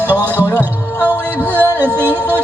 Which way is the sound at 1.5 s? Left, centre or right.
Right.